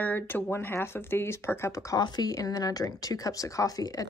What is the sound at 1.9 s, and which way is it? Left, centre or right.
Speech, left.